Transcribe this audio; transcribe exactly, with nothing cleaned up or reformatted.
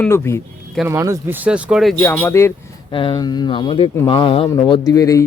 ভিড়। কেন মানুষ বিশ্বাস করে যে আমাদের আমাদের মা নবদ্বীপের এই।